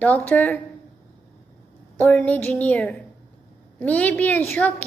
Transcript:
Doctor or an engineer. Maybe a shopkeeper.